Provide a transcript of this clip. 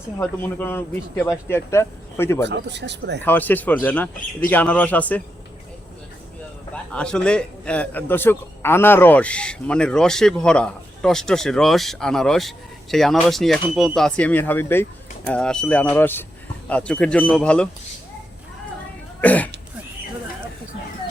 হয়তো মনে করেন 20টা 22টা একটা হইতে পারবে। খাওয়ার শেষ পর্যায়ে না। এদিকে আনারস আছে। আসলে দর্শক, আনারস মানে রসে ভরা, টসটসে রস আনারস। সেই আনারস নিয়ে এখন পর্যন্ত আছি আমি আর হাবিব ভাই। আসলে আনারস চোখের জন্য ভালো।